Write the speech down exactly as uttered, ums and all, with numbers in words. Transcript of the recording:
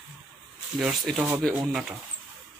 Viewers, এটা হবে ওড়নাটা।